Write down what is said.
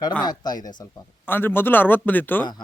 ಕಡಿಮೆ ಆಗ್ತಾ ಇದೆ ಸ್ವಲ್ಪ ಅದು. ಅಂದರೆ ಮೊದಲು 60 ಬಂದಿತ್ತು.